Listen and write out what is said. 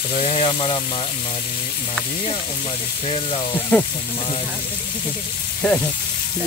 Pero ella se llamará María o Marisela o Mari.